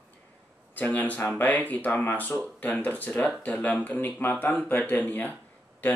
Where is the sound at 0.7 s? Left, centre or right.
Left.